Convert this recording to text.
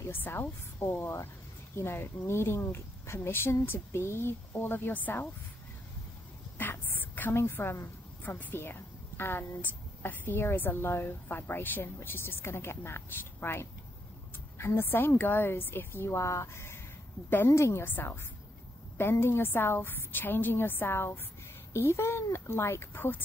Yourself, or, you know, needing permission to be all of yourself, that's coming from fear. And a fear is a low vibration, which is just going to get matched, right? And the same goes if you are bending yourself, changing yourself, even like